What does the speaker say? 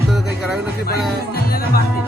તો કંઈ કરાવ્યું નથી, પણ.